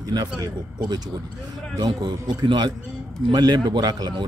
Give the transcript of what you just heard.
INA feereli ko bɛ cogo di? Donc opinion malien bɛɛ bɔra a kalama.